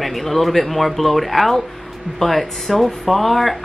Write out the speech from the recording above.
I mean, a little bit more blowed out. But so far,